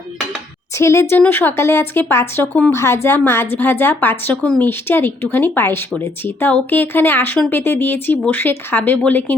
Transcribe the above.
ছেলের জন্য সকালে আজকে 5 রকম ভাজা, মাছ ভাজা, 5 রকম মিষ্টি আর একটুখানি পায়েস করেছি। তা ওকে এখানে আসন পেতে দিয়েছি, বসে খাবে বলে।